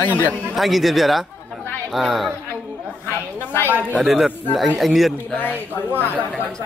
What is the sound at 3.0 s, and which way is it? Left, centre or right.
Speech, left.